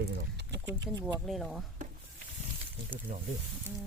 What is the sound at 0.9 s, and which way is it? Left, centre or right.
Speech, centre.